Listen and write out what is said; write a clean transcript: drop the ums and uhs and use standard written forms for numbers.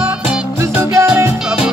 Tus lugares favoritos.